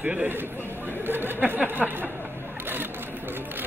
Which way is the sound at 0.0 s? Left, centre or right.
Right.